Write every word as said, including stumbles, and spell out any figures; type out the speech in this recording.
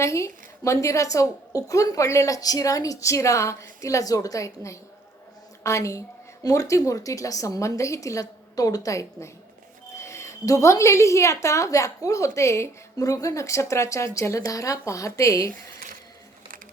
नाही. मंदिराचा उखळून पडलेला चिरानी चिरा तिला जोडता येत नाही आणि मूर्ती मूर्तीतला संबंधही तिला तोडता येत नाही. दुभंगलेली ही आता व्याकुळ होते, मृग नक्षत्राच्या जलधारा पाहते.